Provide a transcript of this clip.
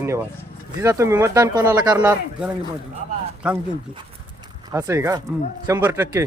धन्यवाद. जिजा, तुम्ही मतदान कोणाला करणार? जरांगे पाटील सांगतील ती. असं आहे का? 100%.